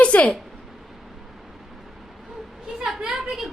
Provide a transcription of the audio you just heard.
হইছে? কি আপনার? আপনি কি?